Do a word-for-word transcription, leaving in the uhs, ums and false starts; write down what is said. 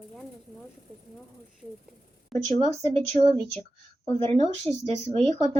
Я не зможу без нього жити. Почував себе чоловічок, повернувшись до своїх.